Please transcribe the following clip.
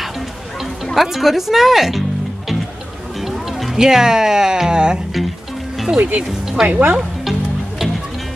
That's good, isn't it? Yeah. Oh, we did quite well.